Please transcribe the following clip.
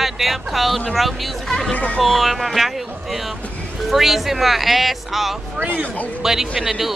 Damn cold. The Road Music finna perform. I'm out here with them, freezing my ass off. But he finna do